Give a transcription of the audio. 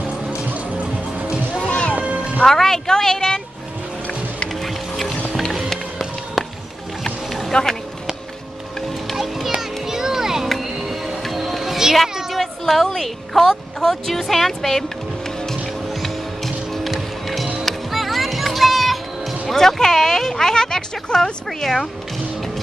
All right, go, Aiden. Go, Henry. I can't do it. You have to do it slowly. Hold Jew's hands, babe. My underwear. It's okay. I have extra clothes for you.